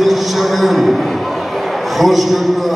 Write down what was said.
Çiçeğim, hoş.